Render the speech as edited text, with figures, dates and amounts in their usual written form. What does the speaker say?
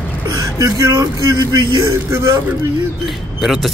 Yo quiero el billete, dame el billete. Pero te